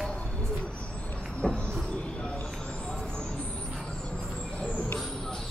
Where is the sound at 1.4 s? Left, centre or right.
Left.